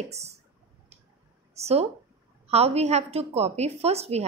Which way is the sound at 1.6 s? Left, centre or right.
Right.